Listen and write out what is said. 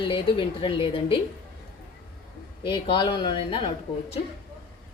లేదు, వింటర్ అని లేదండి, ఏ కాలంలోనైనా నాటుకోవచ్చు.